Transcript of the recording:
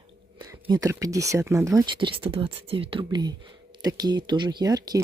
1,50 м на 2, 429 рублей. Такие тоже яркие.